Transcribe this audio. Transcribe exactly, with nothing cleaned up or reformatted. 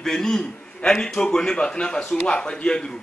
Benin ɛne Togo ne Burkina Faso ho akɔgye aduro.